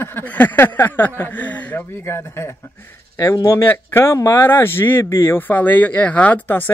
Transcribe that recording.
Obrigado, é. O nome é Camaragibe. Eu falei errado, tá certo?